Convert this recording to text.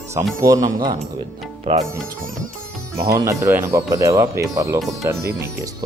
సంపూర్ణంగా అనుభవిద్దాం. ప్రార్థించుకుందాం. మహోన్నతుడైన గొప్ప దేవ, ప్రియ పరలోకపు తండ్రి, మీకే.